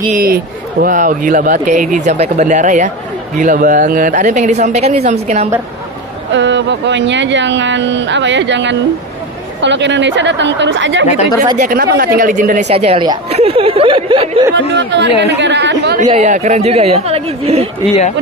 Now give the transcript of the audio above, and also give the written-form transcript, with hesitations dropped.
Wow, gila banget kayak ini sampai ke bandara ya. Gila banget. Ada yang pengen disampaikan nih sama si Kinamber? Pokoknya jangan apa ya, jangan kalau ke Indonesia datang terus aja gitu. Datang terus aja. Kenapa nggak tinggal di Indonesia aja kali ya? Dua kewarganegaraan boleh. Iya, keren juga ya. Apalagi Jini. Iya.